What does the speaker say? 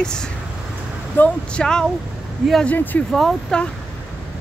Dou um tchau e a gente volta.